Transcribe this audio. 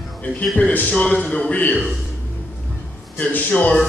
In keeping his shoulder to the wheel to ensure